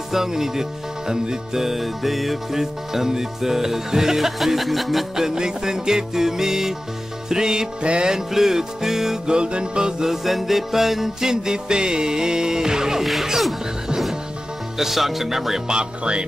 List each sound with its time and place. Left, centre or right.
0.1 s music: centre
1.6 s music: centre
2.6 s music: centre
4.4 s music: centre
5.1 s music: centre
7.8 s music: right
8.3 s music: centre
9.3 s music: right
10.0 s music: centre
13.0 s music: centre
14.8 s music: centre
16.0 s music: right